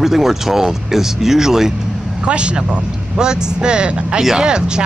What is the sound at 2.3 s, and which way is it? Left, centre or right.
Speech, right.